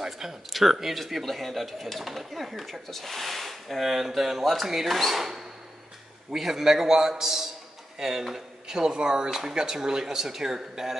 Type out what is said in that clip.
5 pounds. Sure. And you just be able to hand out to kids and be like, yeah, here, check this out. And then lots of meters. We have megawatts and kilovars. We've got some really esoteric, badass